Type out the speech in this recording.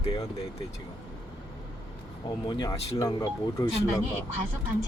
대야 4대 지금. 어머니 아실란가 모르실란가. 전방에 과속 방지.